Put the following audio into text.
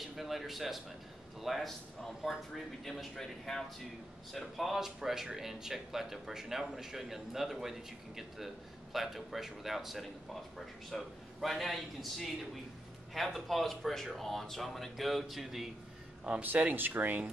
Ventilator assessment. The last part 3, we demonstrated how to set a pause pressure and check plateau pressure. Now we're going to show you another way that you can get the plateau pressure without setting the pause pressure. So right now you can see that we have the pause pressure on. So I'm going to go to the setting screen.